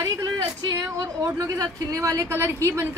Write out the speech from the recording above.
सारे कलर अच्छे हैं और ओढ़नों के साथ खिलने वाले कलर ही बनकर।